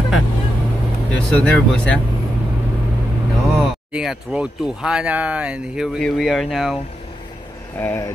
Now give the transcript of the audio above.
You're so nervous, huh? No. At Road to Hana, and here we are now.